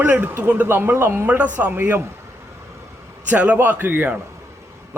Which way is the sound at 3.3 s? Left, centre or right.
Right.